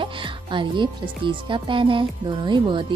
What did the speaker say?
और ये प्रेस्टीज का पैन है। दोनों ही बहुत ही।